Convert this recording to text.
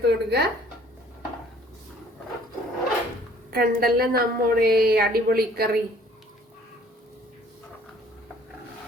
കൊടുക്കുക. കണ്ടല്ല നമ്മുടെ അടിപൊളി കറി.